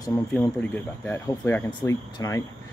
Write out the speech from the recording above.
So I'm feeling pretty good about that. Hopefully I can sleep tonight.